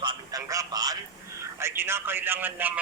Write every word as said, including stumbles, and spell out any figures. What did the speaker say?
Sa aming tanggapan ay kinakailangan lamang.